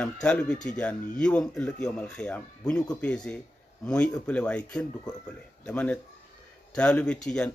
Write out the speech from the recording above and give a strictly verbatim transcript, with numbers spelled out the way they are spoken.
Taalibe Tijaan yiwam ëllëg yowmal xiyaam bu ñu ko pesee mooy ëppale, waaye kenn du ko ëppale. Dama ne taalibe Tijaan.